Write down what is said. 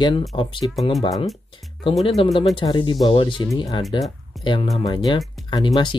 Opsi pengembang. Kemudian teman-teman cari di bawah di sini ada yang namanya animasi.